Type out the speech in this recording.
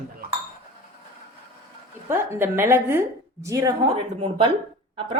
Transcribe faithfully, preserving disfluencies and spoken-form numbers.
இப்போ இந்த மிளகு, ஜீரகம் ரெண்டு மூணு பல், அப்புறம்.